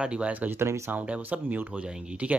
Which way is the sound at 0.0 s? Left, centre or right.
Right.